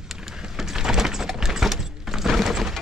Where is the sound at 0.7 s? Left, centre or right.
Centre.